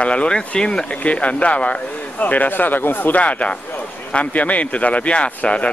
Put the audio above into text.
Alla Lorenzin, che andava, era stata confutata ampiamente dalla piazza,